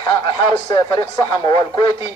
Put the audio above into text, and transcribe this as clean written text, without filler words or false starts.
حارس فريق صحم وهو الكويتي.